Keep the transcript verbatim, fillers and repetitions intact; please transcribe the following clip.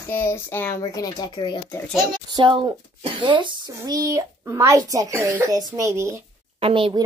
This, and we're gonna decorate up there too. So this, we might decorate this, maybe. I mean, we